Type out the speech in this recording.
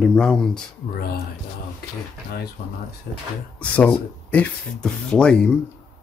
And round. Right, okay, nice one, that's it, yeah. So if the flame